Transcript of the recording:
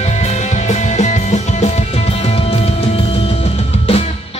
(no speech)